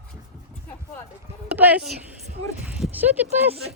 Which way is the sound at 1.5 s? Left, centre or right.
Centre.